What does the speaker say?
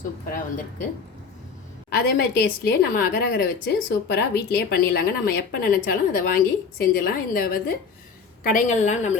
சூப்பராக வந்திருக்கு. அதே மாதிரி டேஸ்ட்லேயே நம்ம அகரகரை வச்சு சூப்பராக வீட்டிலேயே பண்ணிடலாங்க. நம்ம எப்போ நினச்சாலும் அதை வாங்கி செஞ்சிடலாம். இந்த வந்து கடைகள்லாம் நம்மளுக்கு.